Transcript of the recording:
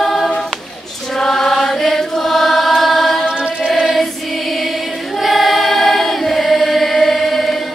Cea de toate zilele.